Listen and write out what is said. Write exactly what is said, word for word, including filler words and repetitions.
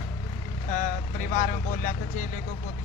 परिवार में बोल रहा था चेले को।